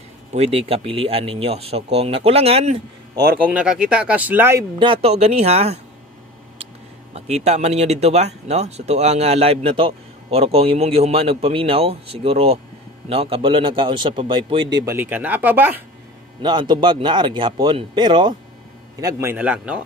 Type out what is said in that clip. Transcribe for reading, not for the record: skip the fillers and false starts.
Pwede kapilian ninyo. So kung nakulangan or kung nakakita kas live nato ganiha, makita man ninyo dito ba, no? Sa tuang live na to, or kung imong gihuman nagpaminaw, siguro, no, kabalo na ka unsa pa bay pwede balikan na pa ba, no? Ang tubag na gihapon, pero hinagmay na lang, no?